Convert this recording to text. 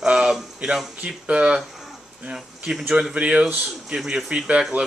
You know, keep enjoying the videos. Give me your feedback. I love